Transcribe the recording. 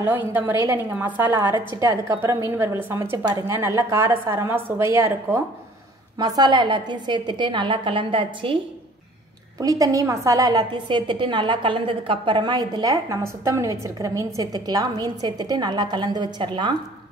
இந்த முறையில் நீங்கள் மசாலா அரைச்சிட்டு அதுக்கப்புறம் மீன் வறுவல் சமைச்சு பாருங்கள். நல்லா காரசாரமாக சுவையாக இருக்கும். மசாலா எல்லாத்தையும் சேர்த்துட்டு நல்லா கலந்தாச்சு. புளித்தண்ணி மசாலா எல்லாத்தையும் சேர்த்துட்டு நல்லா கலந்ததுக்கு அப்புறமா இதில் நம்ம சுத்தம் பண்ணி வச்சுருக்கிற மீன் சேர்த்துக்கலாம். மீன் சேர்த்துட்டு நல்லா கலந்து வச்சிடலாம்.